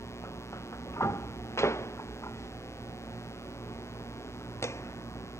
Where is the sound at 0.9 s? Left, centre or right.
Left.